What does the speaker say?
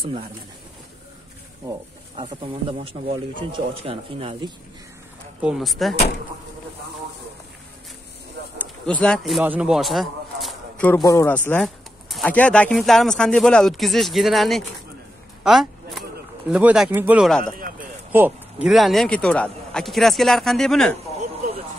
Qismlari mana. Hop, orqa tomonda mashina borligi uchun ochgani qiynaldik. Полностью. Do'stlar, ilojini boricha ko'rib boraverasizlar. Aka, dokumentlarimiz qanday bo'ladi? O'tkazish, генеральный, a? Любой dokument bo'laveradi. Xo'p, генеральный ham ketaveradi. Aka, краска lari qanday buni?